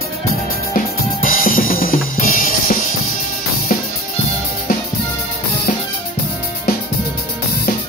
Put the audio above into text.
(no speech)